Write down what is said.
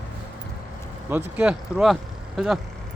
넣어줄게. 들어와. 회장.